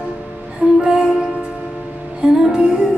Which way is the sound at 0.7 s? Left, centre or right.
Centre.